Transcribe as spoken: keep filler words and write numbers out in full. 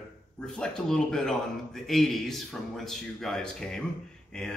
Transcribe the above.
Reflect a little bit on the eighties from whence you guys came. And